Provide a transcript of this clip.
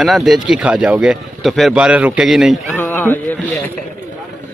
ना देचकी खा जाओगे तो फिर बारिश रुकेगी नहीं। हाँ, ये भी है।